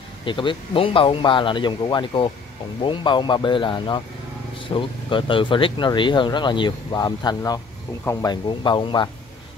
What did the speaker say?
Thì có biết 4343 là nó dùng của Wanico, còn 4343B là nó cỡ từ Ferric nó rỉ hơn rất là nhiều và âm thanh nó cũng không bằng 4343.